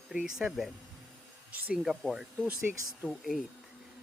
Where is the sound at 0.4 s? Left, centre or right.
Right.